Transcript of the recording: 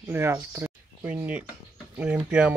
Le altre. Quindi riempiamo.